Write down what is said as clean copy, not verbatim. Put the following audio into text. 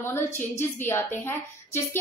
hormonal changes भी आते हैं, जिसके